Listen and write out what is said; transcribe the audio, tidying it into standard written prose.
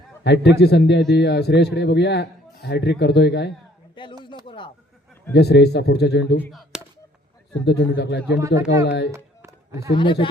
हॅट्रिकची संधी आहे ती श्रेयसकडे. बघूया हॅट्रिक करतोय काय. या श्रेयसचा पुढचा चेंडू. सुंदर चेंडू टाकलाय, चेंडू तडकावलाय, सुंदर.